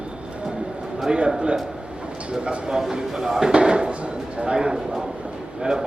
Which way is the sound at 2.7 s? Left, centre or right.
Centre.